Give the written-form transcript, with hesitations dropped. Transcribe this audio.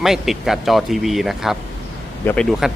ไม่ติดกับจอทีวีนะครับ เดี๋ยวไปดูขั้น